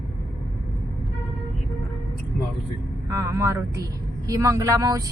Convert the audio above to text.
मारुती. हा, मारुती. ही मंगला मावशी.